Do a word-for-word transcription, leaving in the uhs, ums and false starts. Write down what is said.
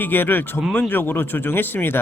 기계를 전문적으로 조종했습니다.